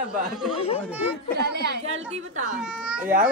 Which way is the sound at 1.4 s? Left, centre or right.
Right.